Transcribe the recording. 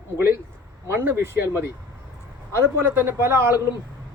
മുകളിൽ മണ്ണ് വീശിയാൽ മതി. അതുപോലെ തന്നെ പല ആളുകളും